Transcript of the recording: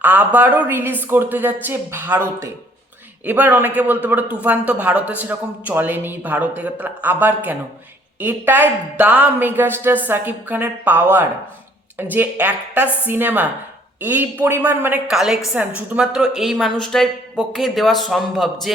আবারও রিলিজ করতে যাচ্ছে ভারতে। এবার অনেকে বলতে পারো তুফান তো ভারতে সেরকম চলেনি, ভারতে তাহলে আবার কেন? এটাই দা মেগাস্টার শাকিব খানের পাওয়ার, যে একটা সিনেমা এই পরিমাণ মানে কালেকশান শুধুমাত্র এই মানুষটার পক্ষে দেওয়া সম্ভব। যে।